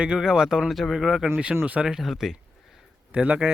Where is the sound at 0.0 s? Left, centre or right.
Centre.